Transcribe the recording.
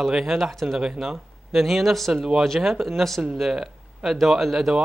الغيها، راح تنلغي هنا لأن هي نفس الواجهة، نفس الأدوات.